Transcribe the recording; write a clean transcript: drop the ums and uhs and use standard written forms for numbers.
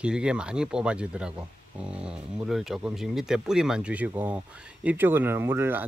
길게 많이 뽑아지더라고. 물을 조금씩 밑에 뿌리만 주시고 잎쪽으로는 물을.